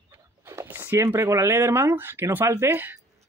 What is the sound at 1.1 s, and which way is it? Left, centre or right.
Speech, right.